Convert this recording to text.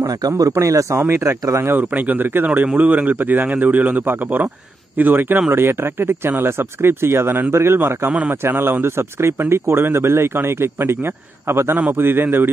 வணக்கம். விற்பனையில் சாமி டிராக்டர் தாங்க விற்பனைக்கு வந்திருக்கு. இதனுடைய முழு விவரங்கள் பற்றி தாங்க இந்த வீடியோவில் வந்து பார்க்க போகிறோம். இது வரைக்கும் நம்மளுடைய டிராக்டர்டெக் சேனலை சப்ஸ்கிரைப் செய்யாத நண்பர்கள் மறக்காமல் நம்ம சேனலை வந்து சப்ஸ்கிரைப் பண்ணி கூடவே இந்த பெல் ஐக்கானை கிளிக் பண்ணிக்கங்க. அப்போ தான் நம்ம புதிதாக இந்த வீடியோ.